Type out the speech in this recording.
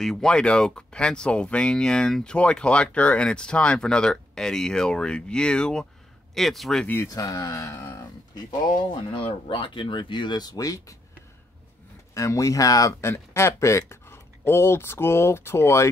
The White Oak, Pennsylvanian toy collector, and it's time for another Eddie Hill review. It's review time, people, and another rockin' review this week. And we have an epic old school toy.